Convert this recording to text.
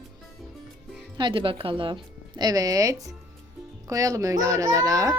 Hadi bakalım. Evet. Koyalım öyle aralara.